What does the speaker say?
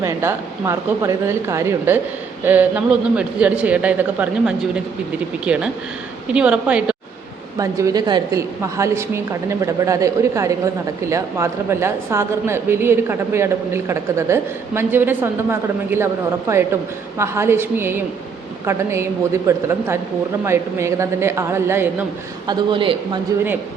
വേണ്ട, മാർക്കോ പറയുന്നതിൽ കാര്യമുണ്ട്, നമ്മളൊന്നും എടുത്തു ചാടി ചെയ്യേണ്ട എന്നൊക്കെ പറഞ്ഞ് മഞ്ജുവിനെ പിന്തിരിപ്പിക്കുകയാണ്. ഇനി ഉറപ്പായിട്ടും മഞ്ജുവിന്റെ കാര്യത്തിൽ മഹാലക്ഷ്മിയും കണ്ണനും ഇടപെടാതെ ഒരു കാര്യങ്ങളും നടക്കില്ല. മാത്രമല്ല സാഗറിന് വലിയൊരു കടമ്പയാണ് മുന്നിൽ കിടക്കുന്നത്. മഞ്ജുവിനെ സ്വന്തമാക്കണമെങ്കിൽ അവൻ ഉറപ്പായിട്ടും മഹാലക്ഷ്മിയെയും കണ്ണനെയും ബോധ്യപ്പെടുത്തണം താൻ പൂർണ്ണമായിട്ടും മേഘനാഥന്റെ ആളല്ല എന്നും അതുപോലെ മഞ്ജുവിനെ.